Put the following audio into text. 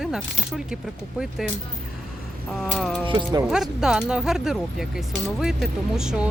Сашульки прикупити Щось на осінь. Да, на гардероб якийсь оновити, тому що.